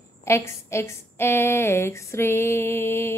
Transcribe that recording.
X, X, X-ray.